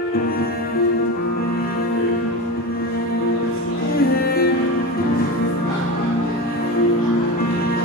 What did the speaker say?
(no speech)